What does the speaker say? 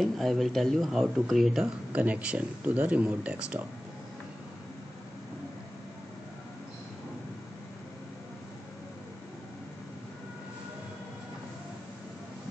I will tell you how to create a connection to the remote desktop.